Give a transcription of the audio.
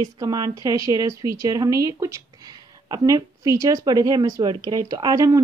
Command, thesaurus feature, हमने ये कुछ अपने फीचर्स पढ़े थे MS word के, राइट। तो आज हम।